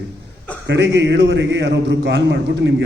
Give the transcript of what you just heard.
ಕಡೆಗೆ 7:30ಗೆ ಯಾರೊಬ್ರು ಕಾಲ್ ಮಾಡಿಬಿಟ್ಟು ನಿಮ್ಗೆ.